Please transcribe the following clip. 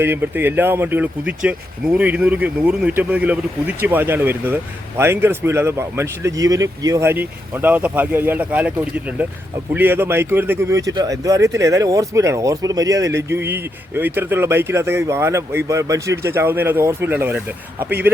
കഴിയുമ്പോഴത്തേക്ക് എല്ലാ വണ്ടികളും കുതിച്ച് 100, 200, 100, 150 കിലോമീറ്റർ കുതിച്ച് പാഞ്ഞാണ് വരുന്നത്. ഭയങ്കര സ്പീഡിൽ. അത് മനുഷ്യന്റെ ജീവനും ജീവഹാനി ഉണ്ടാകാത്ത ഭാഗ്യം. ഇയാളുടെ കാലൊക്കെ ഒടിച്ചിട്ടുണ്ട്. പുള്ളി ഏതോ മയക്കുമരുന്നൊക്കെ ഉപയോഗിച്ചിട്ട് എന്തോ അറിയത്തില്ല. ഏതായാലും ഓവർ സ്പീഡാണ്. Over speed മര്യാദയില്ല. ഈ ഇത്തരത്തിലുള്ള ബൈക്കിനകത്തൊക്കെ ആന മനുഷ്യരിടിച്ച ചാവുന്നതിനകത്ത് ഓവർ സ്പീഡിലാണ് വരേണ്ടത്. അപ്പോൾ ഇവരെ.